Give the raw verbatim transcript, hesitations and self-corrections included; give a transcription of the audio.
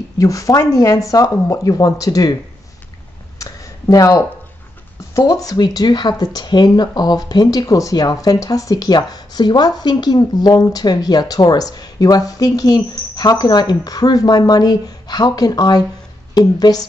You'll find the answer on what you want to do. Now, thoughts, we do have the Ten of Pentacles here. Fantastic here. So you are thinking long term here, Taurus. You are thinking, how can I improve my money? How can I invest